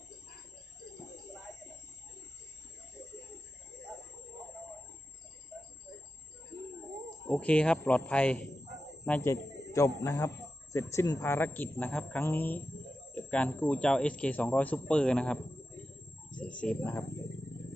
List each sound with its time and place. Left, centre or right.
7.3 s speech: centre
9.2 s a man's voice: left
10.0 s a man's voice: left
10.2 s a sound: left
11.2 s a man's voice: left
13.1 s cricket: centre
13.5 s speech: left
16.3 s a sound: centre